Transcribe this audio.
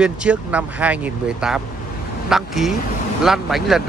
Nguyên chiếc năm 2018, đăng ký lăn bánh lần.